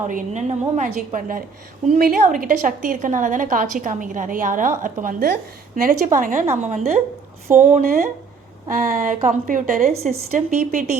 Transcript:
அவர் என்னென்னமோ மேஜிக் பண்ணுறாரு. உண்மையிலேயே அவர்கிட்ட சக்தி இருக்கனால தானே காட்சி காமிக்கிறாரு. யாரா இப்போ வந்து நினச்சி பாருங்கள், நம்ம வந்து phone, computer, system, PPT.